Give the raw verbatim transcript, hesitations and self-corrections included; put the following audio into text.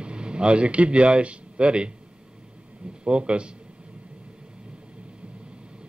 Now, as you keep the eyes steady and focused,